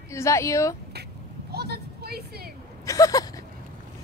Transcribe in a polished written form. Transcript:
Is that you? Oh, that's poison.